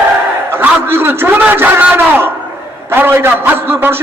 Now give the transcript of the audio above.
রাজনীতি কোনো জুলুমের জায়গায় না, বরং এটা মাজলুম মানুষের।